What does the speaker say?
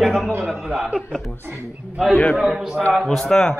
Yep. Kumusta?